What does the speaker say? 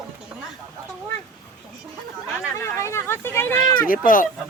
Kain na, kain na. Konti, kain na. Sige po.